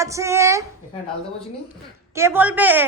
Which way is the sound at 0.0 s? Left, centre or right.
Centre.